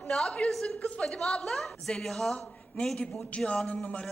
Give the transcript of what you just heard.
Ne yapıyorsun kız Fadime abla? Zeliha, neydi bu Cihan'ın numarası?